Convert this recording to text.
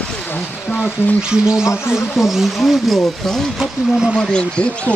西川選手も負けじと20秒387までベスト。